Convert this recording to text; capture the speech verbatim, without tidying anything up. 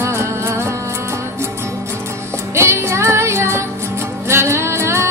Я-я, ла-ла-ла.